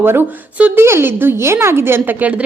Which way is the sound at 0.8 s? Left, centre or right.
Right.